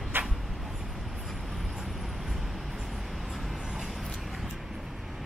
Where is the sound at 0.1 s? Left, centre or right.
Right.